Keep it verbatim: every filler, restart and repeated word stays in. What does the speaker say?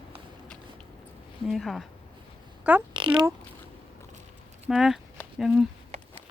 นี่ค่ะ ก็บลู มายัง